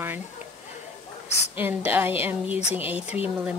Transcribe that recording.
And I am using a 3mm.